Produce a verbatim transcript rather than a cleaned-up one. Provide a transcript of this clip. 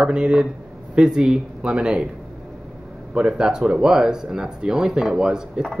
Carbonated fizzy lemonade. But if that's what it was, and that's the only thing it was, it's